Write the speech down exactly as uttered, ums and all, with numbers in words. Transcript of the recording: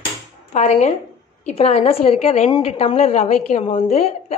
பாருங்கள், இப்போ நான் என்ன சொல்லியிருக்கேன், ரெண்டு டம்ளர் ரவைக்கு நம்ம வந்து